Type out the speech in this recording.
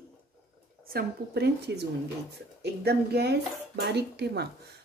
संपूपर्यंत शिजवून घ्यायचं. एकदम गॅस बारीक ठेवा.